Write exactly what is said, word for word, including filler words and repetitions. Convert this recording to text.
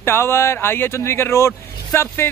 Tower, I Chandigarh road, सबसे।